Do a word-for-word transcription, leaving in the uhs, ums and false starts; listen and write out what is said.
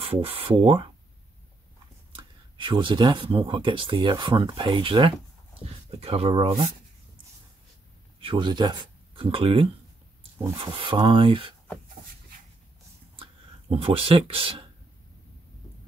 Four four. Shores of Death. Morkot gets the uh, front page there, the cover rather. Shores of Death concluding. One four five. One four six.